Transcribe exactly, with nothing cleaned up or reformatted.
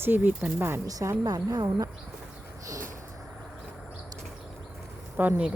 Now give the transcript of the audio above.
ชีวิตบ้านๆอีสานบ้านเฮาเนาะ ตอนนี้